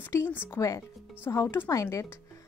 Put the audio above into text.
15 square. So how to find it?